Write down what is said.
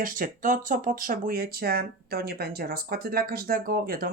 Bierzcie to, co potrzebujecie. To nie będzie rozkład dla każdego, wiadomo.